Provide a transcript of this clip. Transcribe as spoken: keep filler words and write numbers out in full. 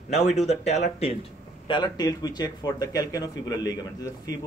Now we do the talar tilt. Talar tilt, we check for the calcaneofibular ligament. This is a fibular.